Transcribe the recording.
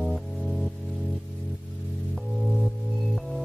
(no speech)